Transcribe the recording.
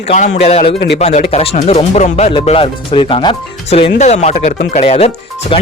காண முடியாத அளவுக்கு கண்டிப்பாக இந்த வாட்டி கலெக்ஷன் வந்து ரொம்ப ரொம்ப லிபரலாக இருக்குன்னு சொல்லியிருக்காங்க. ஸோ எந்த மாற்று கருத்தும் கிடையாது. ஸோ.